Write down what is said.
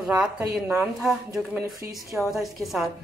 रात का ये नान था जो कि मैंने फ्रीज़ किया हुआ था, इसके साथ।